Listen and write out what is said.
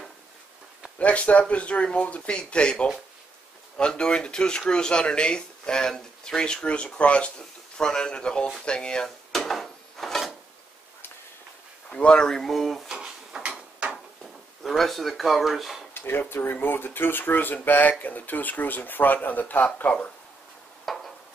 Next step is to remove the feed table, undoing the two screws underneath and three screws across the front end of the hold the thing in. You want to remove the rest of the covers. You have to remove the two screws in back and the two screws in front on the top cover.